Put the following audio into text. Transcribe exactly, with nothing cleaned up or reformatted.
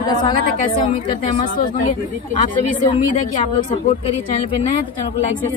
का स्वागत है। कैसे उम्मीद करते हैं मस्त होंगे। आप सभी से उम्मीद है कि आप लोग सपोर्ट करिए। चैनल पे नए हैं तो चैनल को लाइक।